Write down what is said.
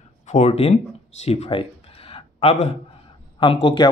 14 C5। अब हमको क्या